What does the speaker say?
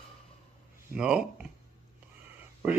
No. Where